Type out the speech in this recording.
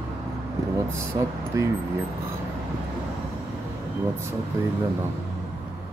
20 век. 20-е года.